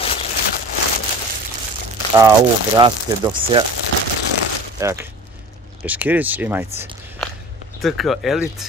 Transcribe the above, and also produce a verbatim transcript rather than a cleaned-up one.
Au, brate, dok se ja... Evo ga. Peškirić i majice. T K Elite.